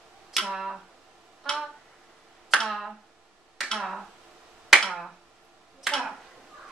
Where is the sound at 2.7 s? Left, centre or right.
Centre.